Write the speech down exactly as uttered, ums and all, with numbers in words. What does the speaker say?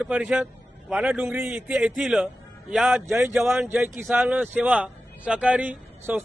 परिषद वानाडोंगरी इथे येथील या जय जवान जय किसान सेवा सहकारी संस्था.